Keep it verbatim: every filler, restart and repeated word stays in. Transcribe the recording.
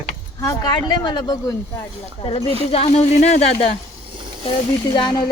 हा, काढले मला बघून. त्याला भीती जाणवली ना दादा, त्याला भीती जाणवली.